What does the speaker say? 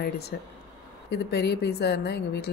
ஆயிடுச்சு. இது பெரிய பீஸாக இருந்தால் எங்கள் வீட்டில்.